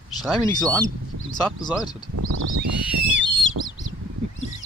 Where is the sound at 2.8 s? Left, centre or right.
Centre.